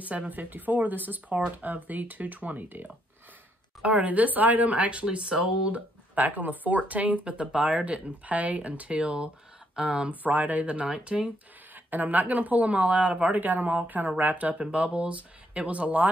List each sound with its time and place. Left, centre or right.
0.0 s speech: right
4.0 s speech: right
5.0 s speech: right
5.7 s speech: right
7.2 s speech: right
9.8 s speech: centre
10.2 s speech: right
11.7 s speech: right
13.4 s speech: right
14.6 s speech: right